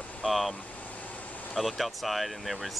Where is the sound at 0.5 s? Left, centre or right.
Left.